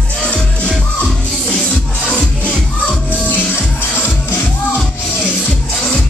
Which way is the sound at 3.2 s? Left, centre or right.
Left.